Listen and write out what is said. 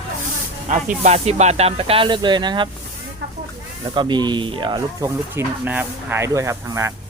เอา10 บาท10 บาทตามตะกร้าเลือกเลยนะครับ แล้วก็มีลูกชงลูกชิ้นนะครับ ขายด้วยครับทางร้าน